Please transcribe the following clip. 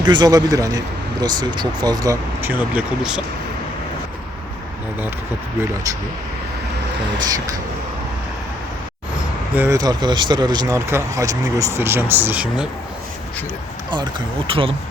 Göz alabilir hani burası çok fazla piyano black olursa. Orada arka kapı böyle açılıyor. Gayet şık. Ve evet arkadaşlar, aracın arka hacmini göstereceğim size şimdi. Şöyle arkaya oturalım.